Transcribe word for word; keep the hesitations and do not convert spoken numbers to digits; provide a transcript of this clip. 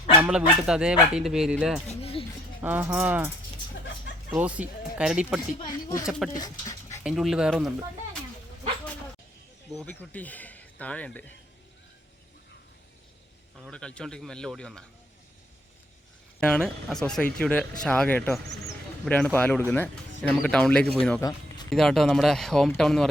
നമ്മളെ വീട്ടിലത്തെ അതേ പട്ടീന്റെ പേരില്ലേ? ആഹാ, റോസി, കരടിപ്പട്ടി, പൂച്ചപ്പട്ടി. അതിന്റെ ഉള്ളിൽ വേറെ ഒന്നുണ്ട്. ബോബിക്കുട്ടി താഴെയുണ്ട്. അവിടെ കളിച്ചോണ്ടിരിക്കുമ്പോൾ മെല്ലെ ഓടി വന്നാ. ഇതാണ് ആ സൊസൈറ്റിയുടെ ശാഖ കേട്ടോ. ഇവിടെയാണ് പാൽ കൊടുക്കുന്നത്. ഇനി നമുക്ക് ടൗണിലേക്ക് പോയി നോക്കാം. ഇതാട്ടോ നമ്മുടെ ഹോം ടൗൺ എന്ന്.